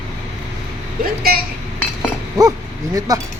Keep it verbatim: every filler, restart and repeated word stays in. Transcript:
Bunte! Oh, init ba?